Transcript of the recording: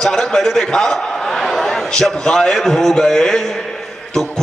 अचानक मैंने देखा, जब गायब हो गए तो।